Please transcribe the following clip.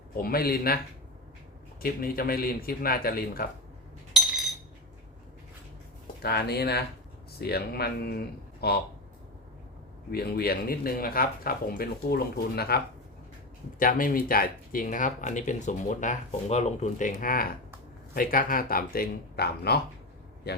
ผมไม่ลินนะ คลิปนี้จะไม่ลิน คลิปหน้าจะลินครับ ตานี้นะ เสียงมันออก เหวียงเวียงนิดนึงนะครับ ถ้าผมเป็นผู้ลงทุนนะครับ จะไม่มีจ่ายจริงนะครับ อันนี้เป็นสมมุตินะ ผมก็ลงทุนเต็ง5ให้กัก5ต่ำเต็งต่ำเนาะ อย่า